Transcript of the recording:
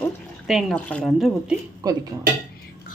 தேங்காய் பால் வந்து ஊற்றி கொதிக்க.